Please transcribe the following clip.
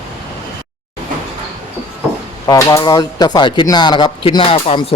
ต่อไปเราจะใส่ชิ้นหน้านะครับ ชิ้นหน้าความส